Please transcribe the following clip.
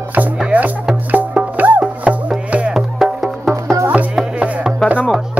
Нет. Нет. Нет. По одному.